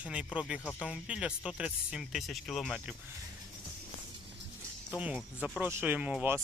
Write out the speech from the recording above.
Пробіг автомобіля 137 тисяч кілометрів. Тому запрошуємо вас.